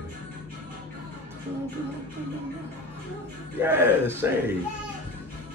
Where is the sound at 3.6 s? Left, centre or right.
Centre.